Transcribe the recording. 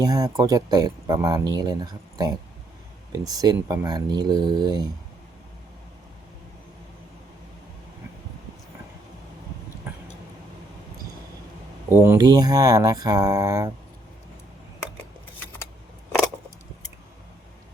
5ก็จะแตกประมาณนี้เลยนะครับ แตก เป็นเส้นประมาณนี้เลย องค์ที่5นะครับ